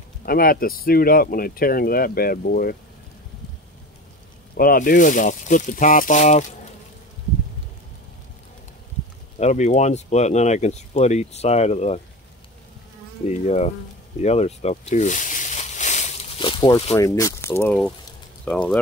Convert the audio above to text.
I might have to suit up when I tear into that bad boy. What I'll do is I'll split the top off. That'll be one split, and then I can split each side of the other stuff too. The four frame nuke below. So